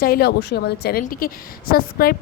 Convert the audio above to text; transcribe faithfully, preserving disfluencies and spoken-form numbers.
চাইলে অবশ্যই আমাদের চ্যানেলটিকে সাবস্ক্রাইব।